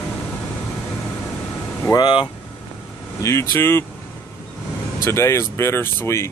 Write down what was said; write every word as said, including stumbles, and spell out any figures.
Well, YouTube, today is bittersweet.